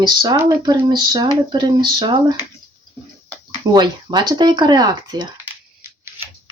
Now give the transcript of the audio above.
Мішали, перемішали, перемішали. Ой, бачите, яка реакція?